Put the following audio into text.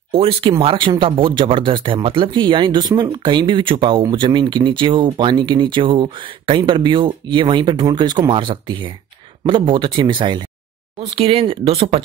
और इसकी मारक क्षमता बहुत ज़बरदस्त है, मतलब कि यानी दुश्मन कहीं भी छुपा हो, ज़मीन के नीचे हो, पानी के नीचे हो, कहीं पर भी हो, ये वहीं पर ढूंढ कर इसको मार सकती है। मतलब बहुत अच्छी मिसाइल है। उसकी रेंज 250।